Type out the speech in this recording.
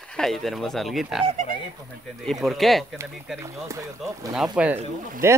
Ahí tenemos a Olguita. Por ahí, pues, ¿me entiendes? ¿Y por qué? Que andan bien cariñosos ellos dos, pues. No, pues, de